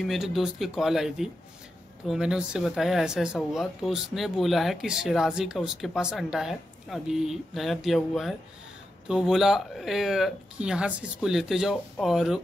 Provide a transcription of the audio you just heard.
मेरे दोस्त की कॉल आई थी तो मैंने उससे बताया ऐसा ऐसा हुआ, तो उसने बोला है कि शिराज़ी का उसके पास अंडा है, अभी नया दिया हुआ है। तो बोला कि यहाँ से इसको लेते जाओ और।